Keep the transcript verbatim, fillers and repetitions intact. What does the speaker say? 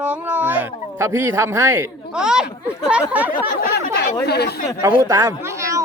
สองร้อย เออถ้าพี่ทำให้ โอ้ย เอาพูดตาม ไม่เอา